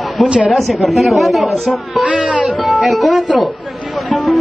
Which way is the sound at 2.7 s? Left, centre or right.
Centre.